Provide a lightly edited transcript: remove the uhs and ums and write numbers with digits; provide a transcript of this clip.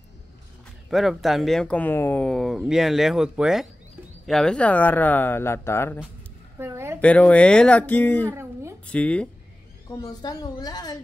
Pero también como bien lejos, pues. Y a veces agarra la tarde. Pero él aquí. Sí. Como está nublado, él.